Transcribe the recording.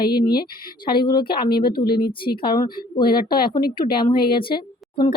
নিয়ে শাড়িগুলোকে আমি এবার তুলে নিচ্ছি, কারণ ওয়েদারটাও এখন একটু ড্যাম হয়ে গেছে। এখন।